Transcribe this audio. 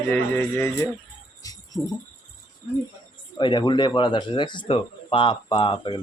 এই যে এই যে এই যে ওই দেখ উল্টে পড়া যাচ্ছে, দেখছিস তো? পাপ পাপ।